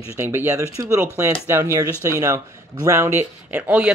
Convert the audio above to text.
Interesting. But yeah, there's two little plants down here just to, you know, ground it. And all you have